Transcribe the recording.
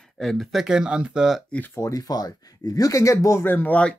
And the second answer is 45. If you can get both of them right,